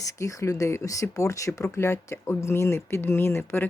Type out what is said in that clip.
Близьких людей, усі порчі, прокляття, обміни, підміни,